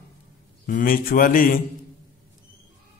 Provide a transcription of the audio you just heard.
Mutually.